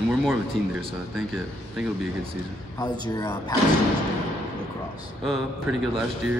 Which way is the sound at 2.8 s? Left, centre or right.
Centre.